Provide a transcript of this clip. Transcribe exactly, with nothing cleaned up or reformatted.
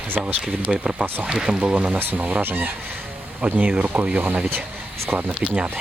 Залишки від боєприпасу, яким було нанесено ураження. Однією рукою його навіть складно підняти.